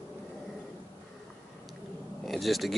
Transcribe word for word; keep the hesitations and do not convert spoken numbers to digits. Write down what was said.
And just to get